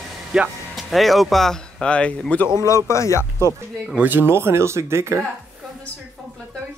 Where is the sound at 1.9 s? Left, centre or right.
Centre.